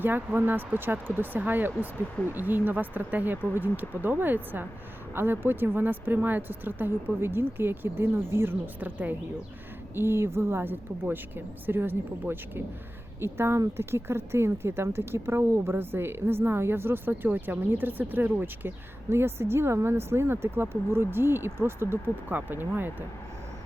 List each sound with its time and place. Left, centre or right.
0.0 s a woman's voice: right